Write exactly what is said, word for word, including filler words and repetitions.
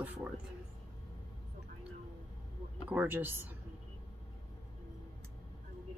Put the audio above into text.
The fourth. Gorgeous.